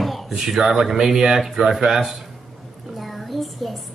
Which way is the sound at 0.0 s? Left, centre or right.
Centre.